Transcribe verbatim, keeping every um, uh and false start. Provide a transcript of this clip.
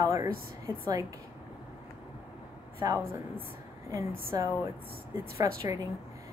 It's like thousands. And so it's, it's frustrating.